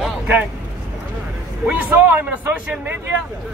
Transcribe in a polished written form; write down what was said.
Okay. We saw him in the social media.